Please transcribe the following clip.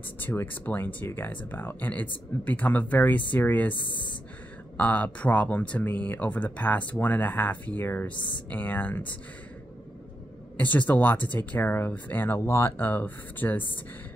To explain to you guys about, and it's become a very serious problem to me over the past 1.5 years, and it's just a lot to take care of, and a lot of just